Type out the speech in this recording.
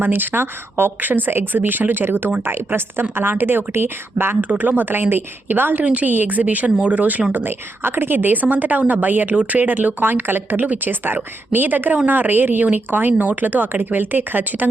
సంబంధించిన ఆక్షన్స్, ఎగ్జిబిషన్లు జరుగుతూ ఉంటాయి. ప్రస్తుతం అలాంటిదే ఒకటి బెంగళూరులో మొదలైంది. ఇవాళ నుంచి ఈ ఎగ్జిబిషన్ 3 రోజులు ఉంటుంది. అక్కడికి దేశమంతటా ఉన్న బయ్యర్లు, ట్రేడర్లు, కాయిన్ కలెక్టర్లు విచ్చేస్తారు. మీ దగ్గర ఉన్న rare, unique coin నోట్లతో అక్కడికి వెళ్తే ఖచ్చితంగా.